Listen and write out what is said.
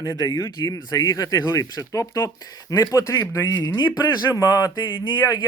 Не дають їм заїхати глибше. Тобто не потрібно її ні прижимати, ні.